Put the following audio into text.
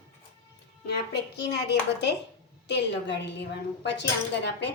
ને આપણે કિનારીએ બધે તેલ લગાડી લેવાનું, પછી અંદર આપણે.